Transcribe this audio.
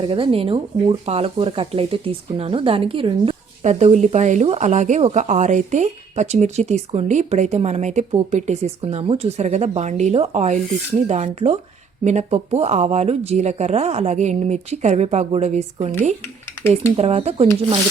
కదా, నేను 3 పాలకూర కట్టలు అయితే తీసుకున్నాను. దానికి 2 పెద్ద ఉల్లిపాయలు, అలాగే ఒక 6 అయితే పచ్చిమిర్చి తీసుకోండి. ఇప్పుడైతే మనమైతే పోపు పెట్టేసేసుకుందాము. చూసారు కదా, బాండీలో ఆయిల్ తీసుకుని దాంట్లో మినప్పప్పు, ఆవాలు, జీలకర్ర, అలాగే ఎండుమిర్చి, కరివేపాకు కూడా వేసుకోండి. వేసిన తర్వాత కొంచెం మనకి